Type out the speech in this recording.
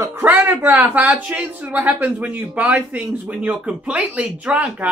A chronograph, Archie. This is what happens when you buy things when you're completely drunk,